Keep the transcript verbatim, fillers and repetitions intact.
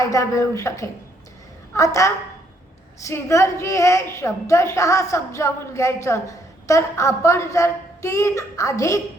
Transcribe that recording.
फायदा मिळू शकेल. आता सिनर्जी हे शब्दशः समजावून घ्यायचं तर आपण जर तीन अधिक.